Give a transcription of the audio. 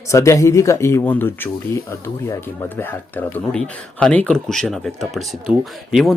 ಸದ್ಯ ಇದೀಗ ಈ ಒಂದು ಜೋಡಿ ಅದ್ದೂರಿಯಾಗಿ ಮದುವೆ ಆಗ್ತಾ ಇರೋದು ನೋಡಿ ಅನೇಕರು ಖುಷಿಯನ್ನು ವ್ಯಕ್ತಪಡಿಸಿದ್ದು. ಈ ಒಂದು.